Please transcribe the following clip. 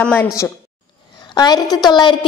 സമ്മാനിച്ചു. 1900.